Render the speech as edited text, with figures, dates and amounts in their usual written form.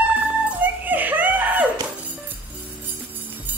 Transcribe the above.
Look at her!